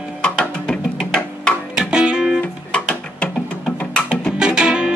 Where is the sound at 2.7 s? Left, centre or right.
Centre.